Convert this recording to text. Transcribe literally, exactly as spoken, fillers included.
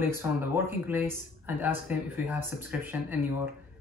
Colleagues from the working place and ask them if you have subscription in your.